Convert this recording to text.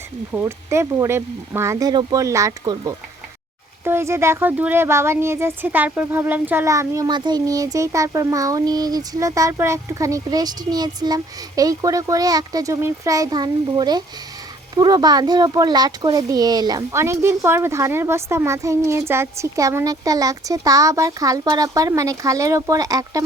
ভরতে ভরে বাঁধের ওপর লাট করব। তো এই যে দেখো দূরে বাবা নিয়ে যাচ্ছে, তারপর ভাবলাম চলো আমিও মাথায় নিয়ে যাই। তারপর মাও নিয়ে গেছিলো, তারপর একটুখানি রেস্ট নিয়েছিলাম। এই করে করে একটা জমির প্রায় ধান ভরে পুরো বাঁধের ওপর লাট করে দিয়ে এলাম। অনেকদিন পর ধানের বস্তা মাথায় নিয়ে যাচ্ছি, কেমন একটা লাগছে। তা আবার খাল পারাপার, মানে খালের ওপর একটা।